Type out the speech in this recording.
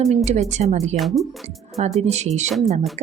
Minute വെച്ചാൽ മതിയാവും. അതിനുശേഷം നമുക്ക്